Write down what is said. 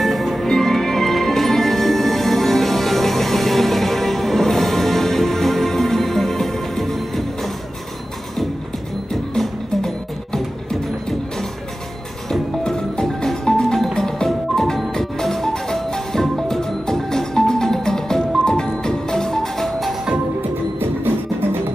(no speech)